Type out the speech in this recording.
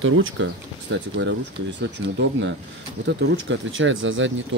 Эта ручка, кстати говоря, ручка здесь очень удобная. Вот эта ручка отвечает за задний